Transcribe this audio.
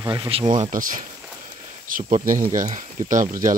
Survivor semua atas supportnya hingga kita berjalan.